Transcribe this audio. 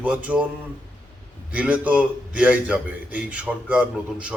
নির্বাচন দিলে তো দেয়াই যাবে। এই সরকার, নতুন।